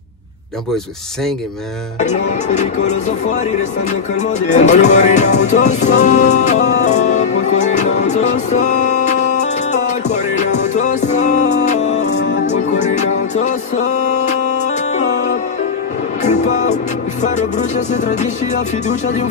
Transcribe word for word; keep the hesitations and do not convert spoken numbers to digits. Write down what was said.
Them boys was singing, man. Pericoloso fuori, restando calmo dentro. Il cuore in autostop, il cuore in autostop, il cuore in autostop, il cuore in autostop. Colpa, il ferro brucia se tradisci la fiducia di un.